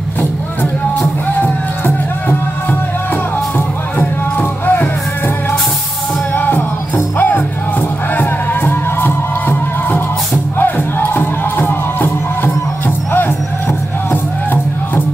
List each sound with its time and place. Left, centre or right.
0.2 s music: left
6.3 s music: left